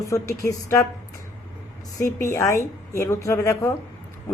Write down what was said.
খ্রিস্টাব্দ সিপিআই এর উত্তর হবে দেখো।